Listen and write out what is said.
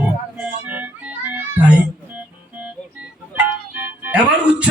তাই এবার উচ্চ।